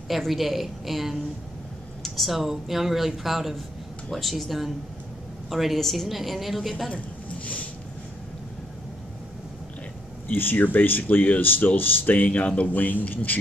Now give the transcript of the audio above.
Every day. And so, you know, I'm really proud of what she's done already this season, and it'll get better. You see her basically is still staying on the wing. Can she